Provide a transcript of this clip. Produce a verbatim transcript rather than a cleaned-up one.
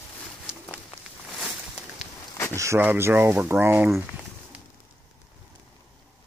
The shrubs are overgrown.